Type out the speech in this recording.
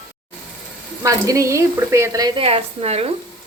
మగ్గినవి ఇప్పుడు పీతలు అయితే వేస్తున్నారు.